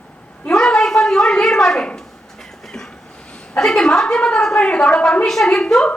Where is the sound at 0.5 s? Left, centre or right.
Centre.